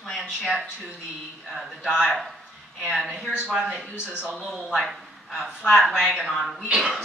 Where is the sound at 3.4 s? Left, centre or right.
Centre.